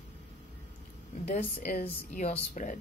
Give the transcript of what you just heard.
This is your spread.